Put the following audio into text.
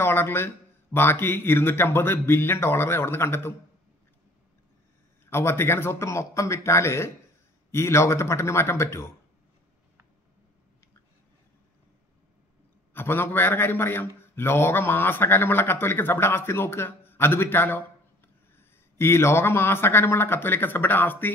ഡോളറിൽ ബാക്കി 250 billion dollar എവിടെ നിന്ന് കണ്ടെത്തും? ആ വത്തിക്കാൻ സ്വത്ത് മൊത്തം വിറ്റാൽ ഈ ലോകത്തെ പട്ടിണി മാറ്റാൻ പറ്റുമോ? അപ്പൊ നമുക്ക് വേറെ കാര്യം പറയാം. ലോകമാസകലമുള്ള കത്തോലിക്ക സഭയുടെ ആസ്തി നോക്കുക, അത് വിറ്റാലോ? ഈ ലോകമാസകലമുള്ള കത്തോലിക്ക സഭയുടെ ആസ്തി.